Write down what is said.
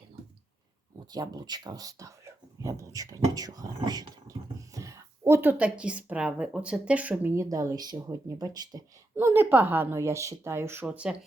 От яблучка оставлю. Яблучка нічого, хороші такі. Ото такі справи. Оце те, що мені дали сьогодні, бачите? Ну, непогано, я вважаю, що це.